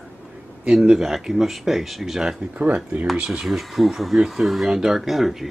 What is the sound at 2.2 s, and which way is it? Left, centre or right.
Speech, centre.